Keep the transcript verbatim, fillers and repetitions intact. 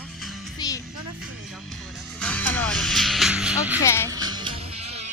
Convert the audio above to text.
Sì. Non è finito ancora, ci manca l'oro. Ok.